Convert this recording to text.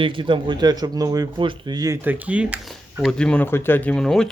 Які там хочуть, щоб Новою поштою, є й такі. От іменно хочуть іменно.